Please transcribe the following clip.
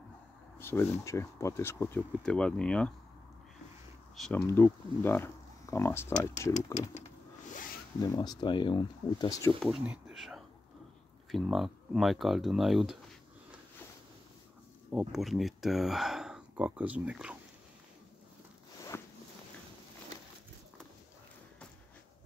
Să vedem ce poate scot eu câteva din ea. Să-mi duc, dar cam asta e ce lucrăm. Vedem, asta e un... Uitați ce-o pornit deja. Fiind mai cald în Aiud, o pornit coacăzul negru.